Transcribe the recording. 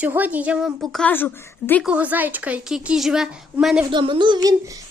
Сьогодні я вам покажу дикого зайчика, який живе у мене вдома. Ну, він